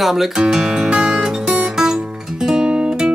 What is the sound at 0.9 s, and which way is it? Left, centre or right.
Music, centre.